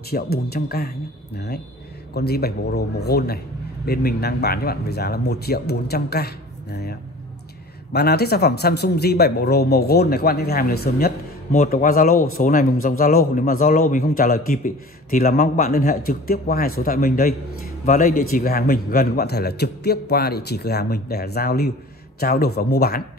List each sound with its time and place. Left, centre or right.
0.1 s a man's voice: left